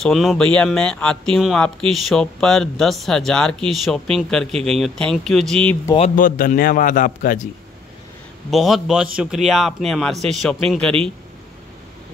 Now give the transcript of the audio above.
सोनू भैया मैं आती हूँ आपकी शॉप पर, 10,000 की शॉपिंग करके गई हूँ। Thank you जी, बहुत बहुत धन्यवाद आपका जी, बहुत बहुत शुक्रिया, आपने हमारे से शॉपिंग करी।